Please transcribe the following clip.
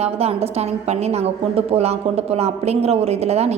Understanding பண்ணி நாங்கள் கொண்டு போகலாம் அப்படிங்கிற ஒரு இதில் தான்.